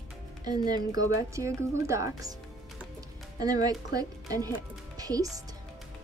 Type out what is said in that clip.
And then go back to your Google Docs, and then right click and hit paste.